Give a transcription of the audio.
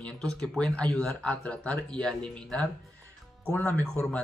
Que pueden ayudar a tratar y a eliminar con la mejor manera.